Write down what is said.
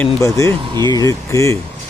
என்பது இழுக்கு.